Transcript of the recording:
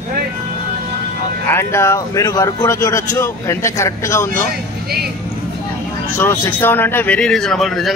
And మీరు work కూడా చూడొచ్చు ఎంత కరెక్ట్గా ఉందో. సో 6,000 అంటే వెరీ రీజనబుల్ నిజంగా.